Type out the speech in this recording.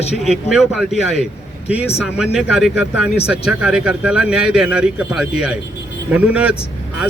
अशी एकमेव पार्टी आहे की सामान्य कार्यकर्ता आणि सच्चा कार्यकर्त्याला न्याय देणारी पार्टी आहे. म्हणूनच आज.